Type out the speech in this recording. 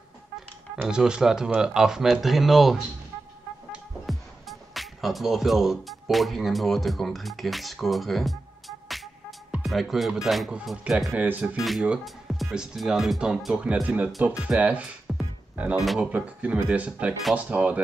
En zo sluiten we af met 3-0. Had wel veel pogingen nodig om 3 keer te scoren. Maar ik wil je bedanken voor het kijken naar deze video. We zitten nu dan toch net in de top 5. En dan hopelijk kunnen we deze plek vasthouden.